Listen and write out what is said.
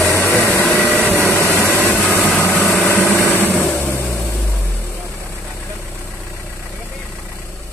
(no speech)